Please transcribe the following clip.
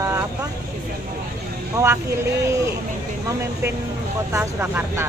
Mewakili memimpin kota Surakarta.